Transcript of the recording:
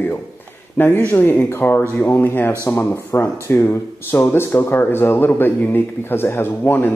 Now usually in cars you only have some on the front too, so this go-kart is a little bit unique because it has one in